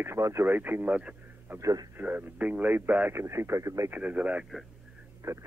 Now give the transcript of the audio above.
6 months or 18 months of just being laid back and see if I could make it as an actor. That.